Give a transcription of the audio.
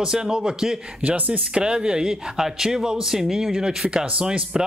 Você é novo aqui, já se inscreve aí, ativa o sininho de notificações para